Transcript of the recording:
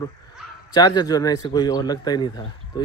Charger जो है ना इसे कोई और लगता ही नहीं था। तो।